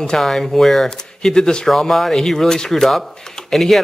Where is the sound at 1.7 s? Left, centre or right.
Centre.